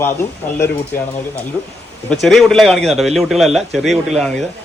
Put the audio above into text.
അപ്പൊ അതും നല്ലൊരു കുട്ടിയാണ്. നോക്കി നല്ലൊരു, ഇപ്പൊ ചെറിയ കുട്ടികളെ കാണിക്കുന്നുണ്ട്, വലിയ കുട്ടികളല്ല, ചെറിയ കുട്ടികളാണ് ഇത്.